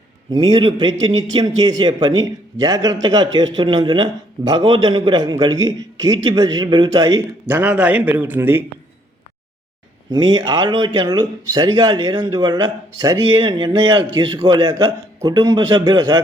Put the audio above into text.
మీరు ప్రతినిత్యం చేసే పని జాగ్రత్తగా చేస్తున్నందున భగవద్ అనుగ్రహం కలిగి కీర్తి ప్రతిష్టలు పెరుగుతాయి, ధనాదాయం పెరుగుతుంది. మీ ఆలోచనలు సరిగా లేనందువల్ల సరి అయిన నిర్ణయాలు తీసుకోలేక కుటుంబ సభ్యుల.